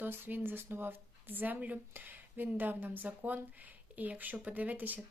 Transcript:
Він заснував землю, Він дав нам закон, і якщо подивитися,